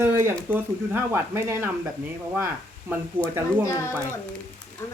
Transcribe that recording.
อย่างตัว 0.5 วัตต์ไม่แนะนำแบบนี้เพราะว่ามันกลัวจะร่วงลงไป มันจะหล่น